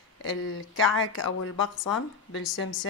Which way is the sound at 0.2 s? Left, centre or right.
Left.